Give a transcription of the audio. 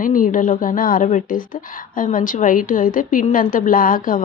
నీడలో కానీ ఆరబెట్టేస్తే అది మంచి వైట్గా అయితే పిండి అంతా బ్లాక్.